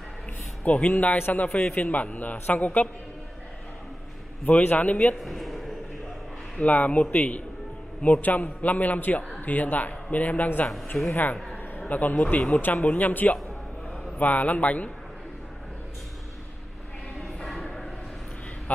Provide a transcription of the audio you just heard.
Của Hyundai Santa Fe phiên bản sang cao cấp với giá niêm yết là 1 tỷ 155 triệu thì hiện tại bên em đang giảm cho khách hàng là còn 1 tỷ 145 triệu và lăn bánh.